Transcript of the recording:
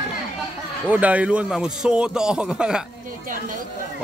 Ô đầy luôn mà một xô to các bác ạ.